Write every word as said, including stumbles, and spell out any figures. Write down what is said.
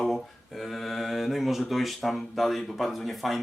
E, No i może dojść tam dalej do bardzo niefajnych.